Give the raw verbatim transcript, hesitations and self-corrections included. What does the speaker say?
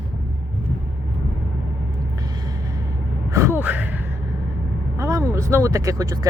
Фух. А вам знову таки хочу сказати.